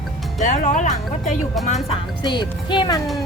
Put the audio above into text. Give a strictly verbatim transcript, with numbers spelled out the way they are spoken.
แล้วล้อหลังก็จะอยู่ประมาณ สามสิบ ที่มัน